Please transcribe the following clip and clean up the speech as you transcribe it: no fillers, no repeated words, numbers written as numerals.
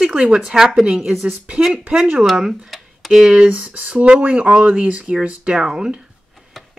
Basically what's happening is this pendulum is slowing all of these gears down.